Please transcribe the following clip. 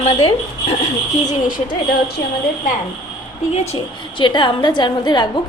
আমাদের কী জিনিস এটা? এটা হচ্ছে আমাদের প্যান, ঠিক আছে, যেটা আমরা যার মধ্যে রাখবো।